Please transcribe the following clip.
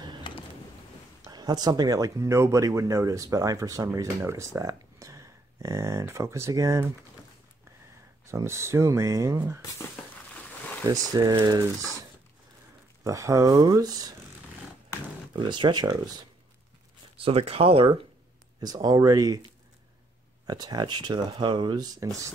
That's something that like nobody would notice, but I for some reason noticed that. And focus again. So I'm assuming this is the hose, the stretch hose. So the collar is already attached to the hose.